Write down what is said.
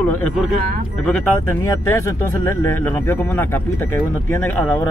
Es porque tenía tenso, entonces le rompió como una capita que uno tiene a la hora.